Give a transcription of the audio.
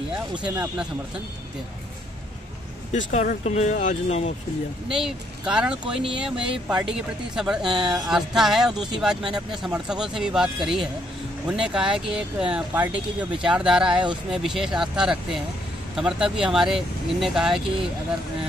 दिया, उसे मैं अपना समर्थन दे रहा हूँ। इस कारण तुमने आज नाम वापसी लिया? नहीं, कारण कोई नहीं है, मेरी पार्टी के प्रति आस्था है। और दूसरी बात, मैंने अपने समर्थकों से भी बात करी है, उनने कहा है कि एक पार्टी की जो विचारधारा है उसमें विशेष आस्था रखते हैं। समर्थक भी हमारे, इनने कहा है कि अगर